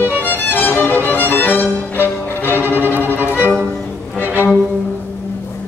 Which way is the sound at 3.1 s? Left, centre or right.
Right.